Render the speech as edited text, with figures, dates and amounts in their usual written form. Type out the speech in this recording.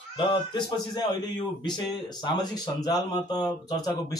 र त्यसपछि चाहिँ अहिले यो विषय सामाजिक सञ्जालमा त चर्चाको।